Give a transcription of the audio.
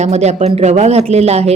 त्यामध्ये आपण रवा घातलेला आहे.